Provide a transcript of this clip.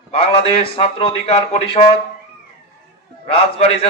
বাংলাদেশ ছাত্র অধিকার পরিষদ রাজবাড়ী।